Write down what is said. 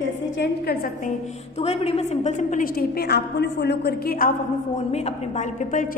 कैसे चेंज कर सकते हैं। तो गाइस वीडियो में simple simple step है, आपको उन्हें फॉलो करके आप अपने फ़ोन में अपने वॉलपेपर।